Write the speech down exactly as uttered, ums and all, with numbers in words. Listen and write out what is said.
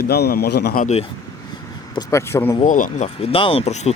Віддалено, може, нагадує проспект Чорновола. Ну так, віддалено, просто тут.